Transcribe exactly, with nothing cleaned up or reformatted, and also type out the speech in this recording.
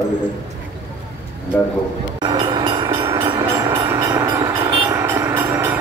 ಎಲ್ಲರಿಗೂ.